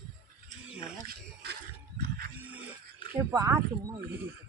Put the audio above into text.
இப்போ சும்மா.